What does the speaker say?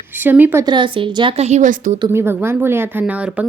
शमीपत्र असेल, ज्या काही वस्तू तुम्ही भगवान भोलेनाथांना अर्पण.